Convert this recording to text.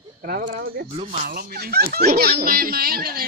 Kenapa guys? Belum malam ini. Jangan main-main katanya.